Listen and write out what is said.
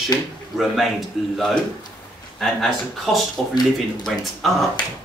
Remained low, and as the cost of living went up,